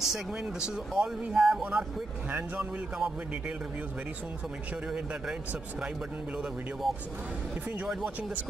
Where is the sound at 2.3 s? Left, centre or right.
Centre.